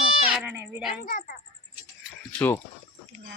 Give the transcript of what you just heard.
કારણે વિડાય. શું?